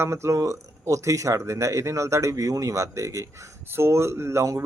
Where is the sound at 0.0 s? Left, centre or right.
Right.